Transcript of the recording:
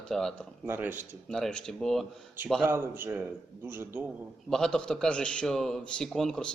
Театром. Нарешті. Нарешті, бо чекали вже дуже довго. Багато хто каже, що всі конкурси.